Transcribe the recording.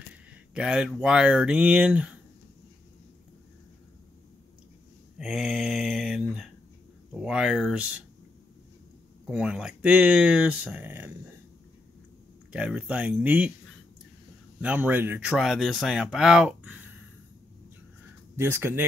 Got it wired in, and the wires going like this, and got everything neat. Now I'm ready to try this amp out. Disconnect.